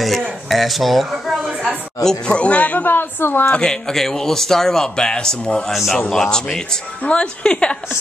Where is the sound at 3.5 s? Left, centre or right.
Centre.